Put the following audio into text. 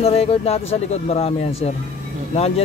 Na-record natin sa likod, marami yan, sir. Nandiyan.